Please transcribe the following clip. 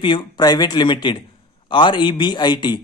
Private Limited, REBIT।